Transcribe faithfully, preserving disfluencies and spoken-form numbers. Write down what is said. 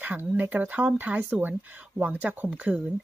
ขังในกระท่อมท้ายสวน หวังจะข่มขืน